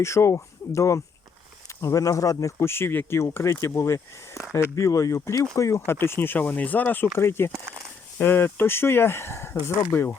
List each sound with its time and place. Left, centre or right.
0.0 s speech: left
5.8 s speech: left
7.5 s a sound: right
8.2 s speech: left